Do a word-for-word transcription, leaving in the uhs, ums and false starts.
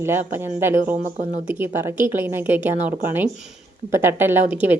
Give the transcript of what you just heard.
അപ്പം ഞാൻ എന്തായാലും റൂമൊക്കെ ഒന്ന് ഒതുക്കി പറക്കി ക്ലീനാക്കി വെക്കാമെന്ന് ഓർക്കുവാണേ. ഇപ്പോൾ തട്ടെല്ലാം ഒതുക്കി.